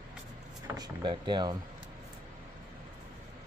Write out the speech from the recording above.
Pushing back down.